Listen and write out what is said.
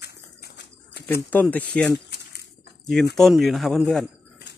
จะเป็นต้นตะเคียน ยืนต้นอยู่นะครับเพื่อนๆ